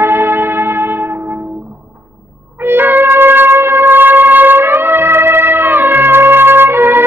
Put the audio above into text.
(no speech)